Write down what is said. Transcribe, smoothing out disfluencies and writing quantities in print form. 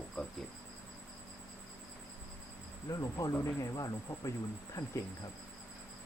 97 แล้วหลวงพ่อรู้ได้ไงว่าหลวงพ่อประยูรท่านเก่งครับ?